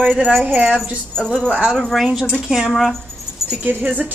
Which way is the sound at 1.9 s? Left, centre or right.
Centre.